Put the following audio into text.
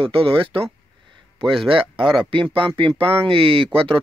Todo esto, pues ve, ahora pim pam, pim pam y 4.